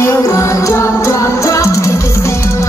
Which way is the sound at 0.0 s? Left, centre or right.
Left.